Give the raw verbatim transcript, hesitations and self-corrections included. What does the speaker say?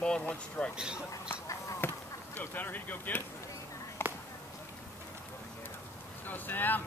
Ball and one strike. Go, Tanner. Here you go, kid. Go, Sam.